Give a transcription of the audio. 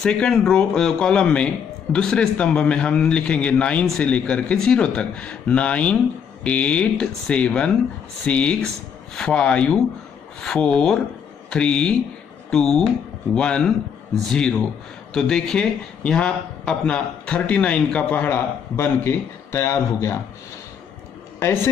Second row column में, दूसरे स्तंभ में हम लिखेंगे 9 से लेकर के 0 तक, 9 8 7 6 5 4 3 2 1 0। तो देखिए यहाँ अपना 39 का पहाड़ा बन के तैयार हो गया। ऐसे।